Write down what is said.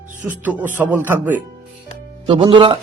সুস্থ ও সবল থাকবে। তো বন্ধুরা,